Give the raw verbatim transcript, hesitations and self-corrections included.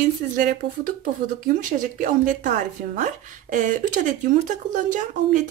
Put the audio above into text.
Bugün sizlere pofuduk pofuduk yumuşacık bir omlet tarifim var. üç adet yumurta kullanacağım. Omleti